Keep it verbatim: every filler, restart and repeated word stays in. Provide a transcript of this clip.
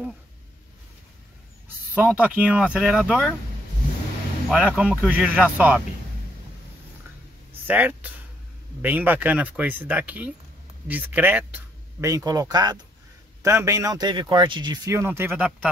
Só um toquinho no acelerador. Olha como que o giro já sobe. Certo? Bem bacana ficou esse daqui. Discreto, bem colocado. Também não teve corte de fio, não teve adaptação.